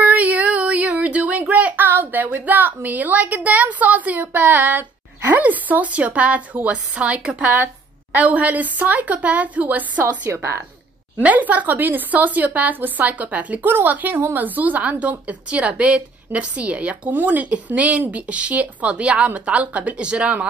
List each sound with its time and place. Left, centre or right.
0.0 s speech: right
10.3 s a woman's voice: right
11.1 s speech: right